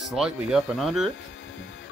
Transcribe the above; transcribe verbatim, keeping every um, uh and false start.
Slightly up and under it.